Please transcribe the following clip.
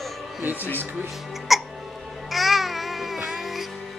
Is he squeezing?